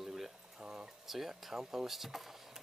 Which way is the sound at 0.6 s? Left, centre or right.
Centre.